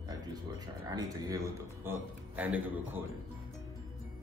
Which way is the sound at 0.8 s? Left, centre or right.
Centre.